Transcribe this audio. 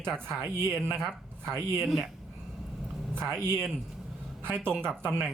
จากขา EN นะครับ ขา EN เนี่ย ขา EN ให้ตรงกับตำแหน่ง